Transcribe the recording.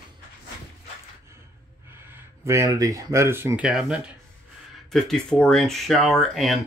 Vanity medicine cabinet, 54-inch shower and